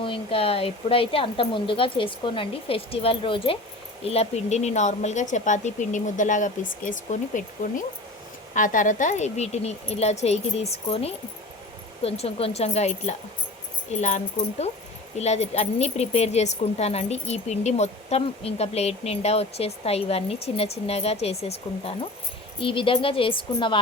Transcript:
ఇంకా ఎప్పుడైతే అంత ముందుగా చేసుకోనండి, ఫెస్టివల్ రోజే ఇలా పిండిని నార్మల్గా చపాతీ పిండి ముద్దలాగా పిసికేసుకొని పెట్టుకొని, ఆ తర్వాత వీటిని ఇలా చేయికి తీసుకొని కొంచెం కొంచెంగా ఇట్లా ఇలా అనుకుంటూ ఇలా అన్నీ ప్రిపేర్ చేసుకుంటానండి. ఈ పిండి మొత్తం ఇంకా ప్లేట్ నిండా వచ్చేస్తాయి. ఇవన్నీ చిన్న చిన్నగా చేసేసుకుంటాను. ఈ విధంగా చేసుకున్న.